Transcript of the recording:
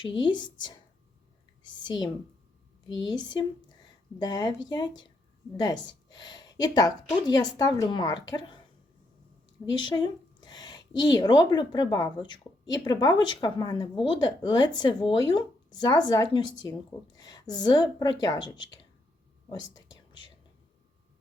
6, 7, 8, 9, 10. І так, тут я ставлю маркер, вішаю і роблю прибавочку. І прибавочка в мене буде лицевою за задню стінку з протяжечки. Ось таким чином.